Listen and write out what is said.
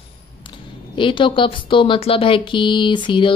Eight of cups तो मतलब है कि सीरियल।